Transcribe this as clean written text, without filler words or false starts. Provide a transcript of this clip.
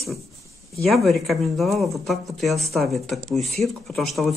Я бы рекомендовала вот так вот и оставить такую сетку, потому что вот.